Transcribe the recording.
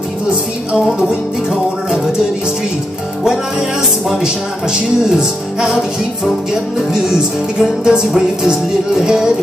People's feet on the windy corner of a dirty street. When I asked him why he shined my shoes, how'd he keep from getting the blues? He grinned as he waved his little head.